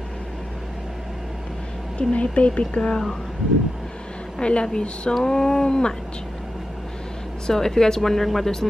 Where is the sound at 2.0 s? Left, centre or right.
Left.